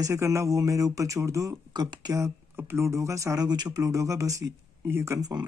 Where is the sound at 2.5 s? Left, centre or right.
Right.